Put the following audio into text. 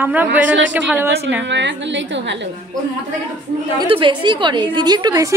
আমরা বেড়ালকে ভালোবাসি না। মায়া করলেই তো ভালো। কিন্তু বেশি করে দিদি, একটু বেশি।